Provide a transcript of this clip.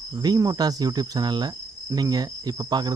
We Motors YouTube சேனலில் நீங்கள் இப்போ பார்க்குறது.